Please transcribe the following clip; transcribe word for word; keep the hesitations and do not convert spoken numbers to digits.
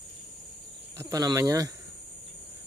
Apa namanya?